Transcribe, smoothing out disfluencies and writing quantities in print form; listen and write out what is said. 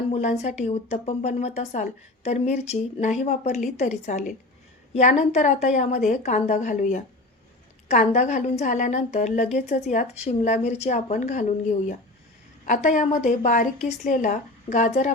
मुलांसाठी उत्तप्पम बनवत असाल तर मिरची नाही वापरली तरी चालेल. यानंतर आता यामध्ये कांदा घालूया. कांदा घालून झाल्यानंतर लगेचच यात शिमला मिरची आपण घालून घेऊया. आता यामध्ये बारीक किसलेला गाजर.